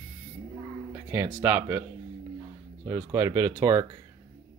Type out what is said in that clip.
I can't stop it. So there's quite a bit of torque.